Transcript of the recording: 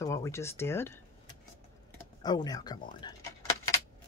What we just did. Oh, now come on.